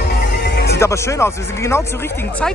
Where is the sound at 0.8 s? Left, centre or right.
Centre.